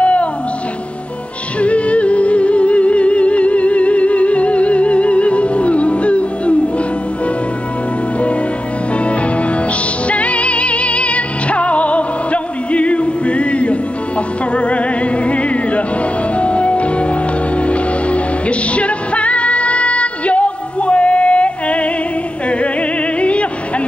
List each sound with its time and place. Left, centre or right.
0.0 s music: left
1.6 s music: left
10.0 s music: left